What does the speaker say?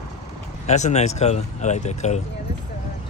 That's a nice color. I like that color. Yeah, this.